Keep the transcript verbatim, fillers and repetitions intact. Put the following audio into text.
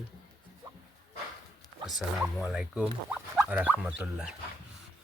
আসসালামু আলাইকুম রহমতুল্লাহ।